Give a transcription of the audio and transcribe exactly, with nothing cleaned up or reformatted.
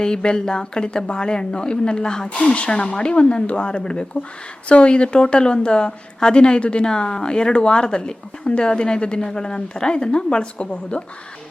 ಈ ಬೆಲ್ಲ, ಕಳಿತ ಬಾಳೆಹಣ್ಣು ಇವನ್ನೆಲ್ಲ ಹಾಕಿ ಮಿಶ್ರಣ ಮಾಡಿ ಒಂದೊಂದು ವಾರ ಬಿಡಬೇಕು. ಸೊ ಇದು ಟೋಟಲ್ ಒಂದು ಹದಿನೈದು ದಿನ, ಎರಡು ವಾರದಲ್ಲಿ ಒಂದು ಹದಿನೈದು ದಿನಗಳ ನಂತರ ಇದನ್ನು ಬಳಸ್ಕೋಬಹುದು.